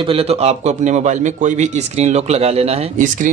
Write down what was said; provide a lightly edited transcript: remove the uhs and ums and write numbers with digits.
पहले तो आपको अपने मोबाइल में कोई भी स्क्रीन लॉक लगा लेना है। स्क्रीन।